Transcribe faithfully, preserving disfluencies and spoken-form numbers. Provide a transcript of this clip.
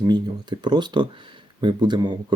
Змінювати. Просто ми будемо.